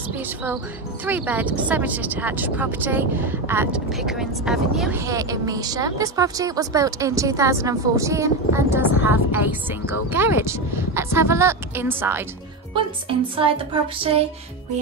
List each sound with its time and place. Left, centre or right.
1.0 s speech: centre
13.9 s music: right